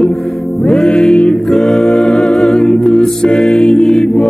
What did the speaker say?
O encanto sem igual.